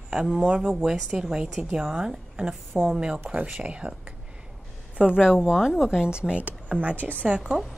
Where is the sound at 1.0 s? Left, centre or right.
Centre.